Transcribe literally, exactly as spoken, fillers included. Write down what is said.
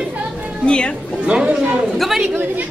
Нет. Ну, Говори, говори.